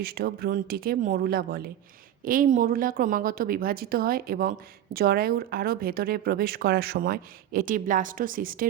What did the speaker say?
ভ্রূণটিকে morula বলে। এই morula ক্রমাগত বিভাজিত হয় এবং জরায়ুর আরও ভেতরে প্রবেশ করার সময় এটি ব্লাস্টোসিস্টে।